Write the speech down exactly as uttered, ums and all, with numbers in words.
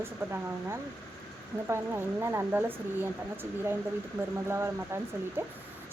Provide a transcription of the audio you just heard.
சந்தோஷப்படுறாங்க அவங்க. இங்கே பாருங்க, என்ன நடந்தாலும் சரி என் தங்கச்சி வீரா இந்த வீட்டுக்கு மருமகளாக வர மாட்டான்னு சொல்லிட்டு.